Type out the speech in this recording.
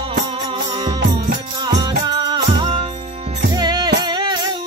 তারা।